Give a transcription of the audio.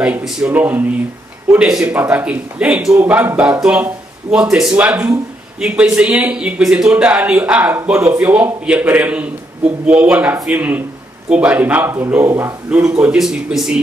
Ìpèsè Ọlọ́run nìyẹn. Ó dẹ̀ ṣe pàtàkì. Lẹ́yìn tó o bá gbà tán, wọ́n tẹ̀síwájú. Ìpèsè yẹn, ìpèsè tó dáa ni, a gbọ́dọ̀ fi ọwọ́ yẹpẹrẹ mu, gbogbo ọwọ́ la fi mu kó ba lè má bọ̀ lọ́wọ́ wa lórúkọ Jésù. Ìpèsè.